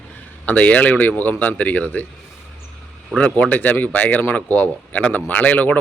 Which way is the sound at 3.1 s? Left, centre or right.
Centre.